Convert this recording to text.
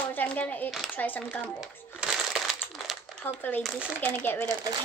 I'm gonna try some gumballs. Hopefully this is gonna get rid of the